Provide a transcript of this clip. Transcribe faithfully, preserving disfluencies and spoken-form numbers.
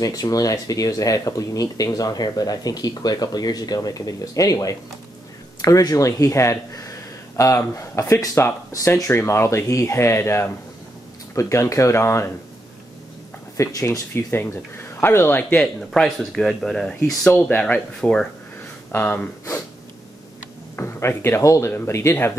Makes some really nice videos. It had a couple unique things on here, but I think he quit a couple years ago making videos. Anyway, originally he had um, a fixed stop Century model that he had um, put Gunkote on and changed a few things, and I really liked it, and the price was good, but uh, he sold that right before um, I could get a hold of him. But he did have